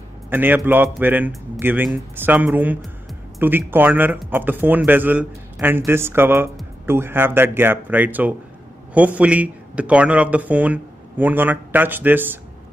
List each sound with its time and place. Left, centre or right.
0.3 s a man's voice: centre